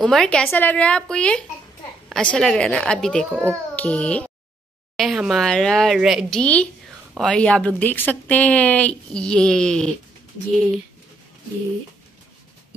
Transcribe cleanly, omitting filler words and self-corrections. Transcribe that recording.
उमर कैसा लग रहा है आपको ये? अच्छा लग रहा है ना? अभी देखो, ओके हमारा रेडी। और ये आप लोग देख सकते हैं, ये।